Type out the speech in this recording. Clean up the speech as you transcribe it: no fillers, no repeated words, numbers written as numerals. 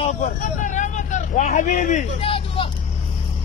أكبر يا حبيبي.